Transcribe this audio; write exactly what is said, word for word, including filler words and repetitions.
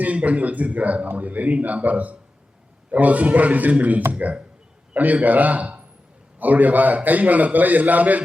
Design பண்ணி வச்சிருக்கிறார் நம்முடைய லெனின் அன்பரசு. எவ்வளவு சூப்பரா டிசைன் பண்ணி வச்சிருக்காரு. பண்ணியிருக்காரா? அவருடைய வ- கைவண்ணத்துல எல்லாமே.